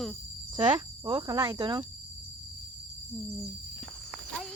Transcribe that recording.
เจ๊โอ้ข้างล่างอีกตัวนึง